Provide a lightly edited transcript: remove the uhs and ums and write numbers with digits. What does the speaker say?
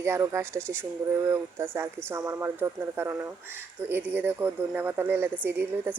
আরো গাছ টাছটি সুন্দর হয়ে উঠতেছে, আর কিছু আমার মার যত্নের কারণেও। তো এদিকে দেখো ধনিয়া পাতা লইয়া লাইতেছে, এদিকে লইতেছে।